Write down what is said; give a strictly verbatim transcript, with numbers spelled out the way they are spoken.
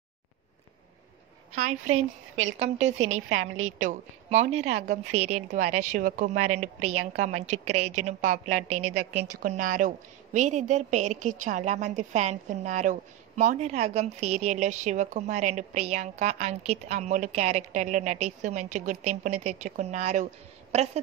Hi friends, welcome to Cine Family two. Mounaragam serial ద్వారా Shivakumar and Priyanka మంచి క్రేజ్ను, పాపులారిటీని దక్కించుకున్నారు. వీరిద్దరి పేరుకి చాలామంది ఫ్యాన్స్ ఉన్నారు. మౌనరాగం సీరియల్లో శివకుమార్ అండ్ ప్రియాంక అంకిత్ అమ్ములు క్యారెక్టర్లో నటిస్తూ మంచి గుర్తింపును తెచ్చుకున్నారు. ప్రస్తుతం.